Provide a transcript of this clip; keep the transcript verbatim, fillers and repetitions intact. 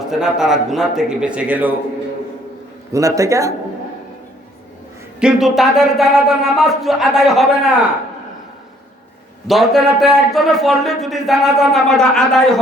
না, তারা গুনাহ থেকে বেঁচে গেল, গুনাহ থেকে। কিন্তু তাদের জানাজা নামাজ তো আদায় হবে না। দশজনেতে একজনে পড়লে যদি জানাজা নামাজ আদায়।